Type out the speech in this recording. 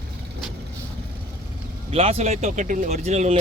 గ్లాసులు అయితే ఒకటి ఒరిజినల్ ఉన్నాయి.